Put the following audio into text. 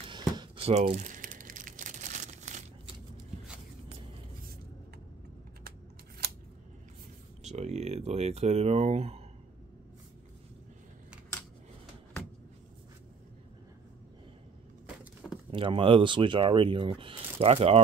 So yeah, go ahead and cut it on. I got my other switch already on, so I could